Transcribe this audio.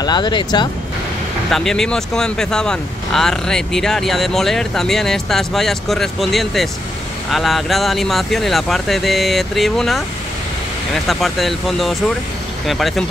A la derecha. También vimos cómo empezaban a retirar y a demoler también estas vallas correspondientes a la grada de animación y la parte de tribuna, en esta parte del fondo sur, que me parece un